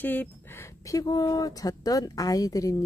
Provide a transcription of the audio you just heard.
피고 졌던 아이들입니다.